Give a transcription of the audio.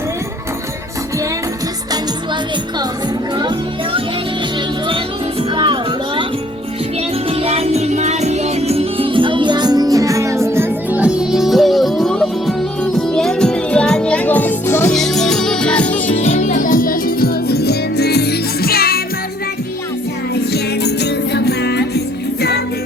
Święty Stanisławie Kostko, święty Wincenty z Paulo, święty Janie Mario Vianney, święty Janie Bosko, święta Katarzyno z Gdzie można dzisiaj świętych zobaczyć?